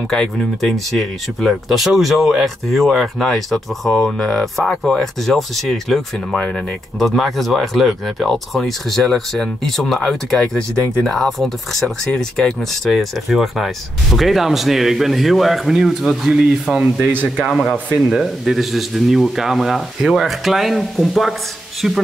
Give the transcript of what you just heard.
Kijken we nu meteen die serie. Superleuk. Dat is sowieso echt heel erg nice dat we gewoon vaak wel echt dezelfde series leuk vinden, Myron en ik. Want dat maakt het wel echt leuk. Dan heb je altijd gewoon iets gezelligs en iets om naar uit te kijken. Dat je denkt in de avond even gezellig serietje kijken met z'n tweeën. Dat is echt heel erg nice. Oké, dames en heren, ik ben heel erg benieuwd wat jullie van deze camera vinden. Dit is dus de nieuwe camera. Heel erg klein, compact, super.